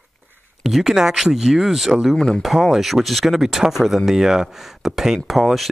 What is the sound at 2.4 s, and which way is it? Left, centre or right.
Speech, centre.